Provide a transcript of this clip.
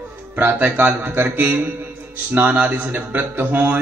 प्रातःकाल उठ करके स्नान आदि से निवृत्त हों।